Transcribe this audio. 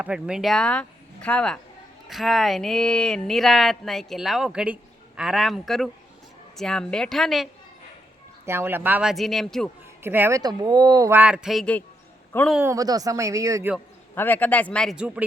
ફટાફટ મીંડ્યા ખાવા. ખાઈને નિરાતના કે લાવો ઘડીક આરામ કરું. જ્યાં આમ બેઠા ને ત્યાં ઓલા બાવાજીને એમ થયું કે ભાઈ હવે તો બહુ વાર થઈ ગઈ, ઘણો બધો સમય વયો ગયો, હવે કદાચ મારી ઝૂંપડી.